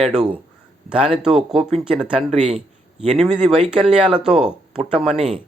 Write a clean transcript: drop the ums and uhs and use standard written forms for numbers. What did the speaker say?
దానితో కోపించిన తండ్రి 8 వైకల్యాలతో పుట్టమని.